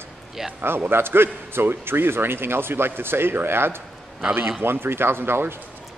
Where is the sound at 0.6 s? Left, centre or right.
Right.